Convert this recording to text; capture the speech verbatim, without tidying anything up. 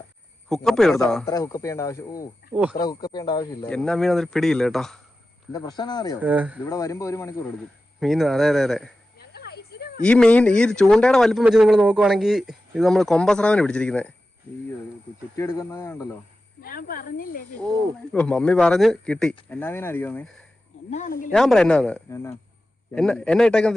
Hookup എടുത്താ? അത്ര hookup ചെയ്യേണ്ട ആവശ്യം, ഓ, അത്ര ഹുക്കപ്പ് ചെയ്യേണ്ട ആവശ്യമില്ല. എന്നാ മീൻ അതൊരു പിടിയില്ല കേട്ടോ. എന്താ പ്രശ്നം എന്നാ അറിയോ? ഇവിടെ വരുമ്പോ ഒരു മണിക്കൂർ എടുക്കും. മീൻ. അതെ അതെ അതെ. ഈ മീൻ, ഈ ചൂണ്ടയുടെ വലിപ്പം വെച്ച് നിങ്ങൾ നോക്കുവാണെങ്കിൽ ഇത് നമ്മൾ കൊമ്പസ്രാവിനെ പിടിച്ചിരിക്കുന്നത്. ഈ ചുറ്റി എടുക്കുന്നത് ഉണ്ടല്ലോ. ഞാൻ പറഞ്ഞില്ലേ? ഓ, മമ്മി പറഞ്ഞ് കിട്ടി. എന്നാ മീനായിരിക്കും അമ്മേ? ഞാൻ പറയാം എന്നാന്ന്. എന്നാ? എന്നെ എന്നെ ഇട്ടേക്കുന്ന.